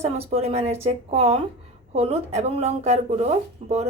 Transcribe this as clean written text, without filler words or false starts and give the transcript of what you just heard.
চামচ পরিমাণের চেয়ে কম হলুদ এবং লঙ্কার গুঁড়ো, বড়।